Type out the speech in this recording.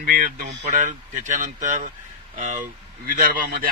बी पडेल. त्याच्यानंतर विदर्भामध्ये.